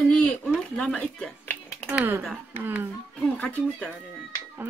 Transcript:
니 오늘 남아있지? 응. 응. 그럼 같이 먹자, 그래.